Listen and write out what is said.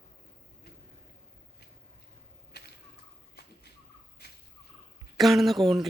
കാണുന്ന കോൺക്രീറ്റ്.